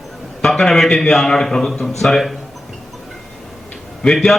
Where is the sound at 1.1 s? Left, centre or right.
Centre.